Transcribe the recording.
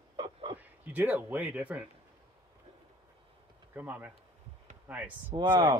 You did it way different. Come on, man. Nice. Wow.